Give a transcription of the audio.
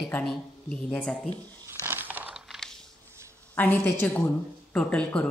ठिकाणी लिहिल्या जातील आणि त्याचे गुण टोटल करून.